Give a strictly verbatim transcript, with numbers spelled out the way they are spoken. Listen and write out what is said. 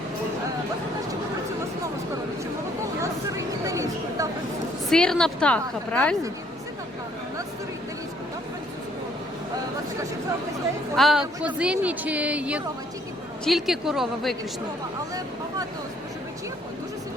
Е, Власне кажучи, ми працюємо в основному з коров'ячим молоком. У нас сири італійською та французькою. Сирна птаха, правильно? Так, сирна птаха. У нас сири італійською та французькою. Е, Власне кажучи, А козині чи є Корова, тільки корова. Тільки корова виключно? Корова, але багато споживачів дуже сильно.